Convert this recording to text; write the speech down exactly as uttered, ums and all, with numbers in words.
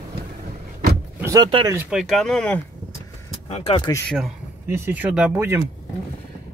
Затарились по эконому. А как еще? Если что, добудем.